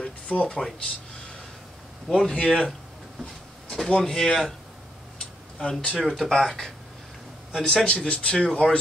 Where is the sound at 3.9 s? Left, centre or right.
Centre.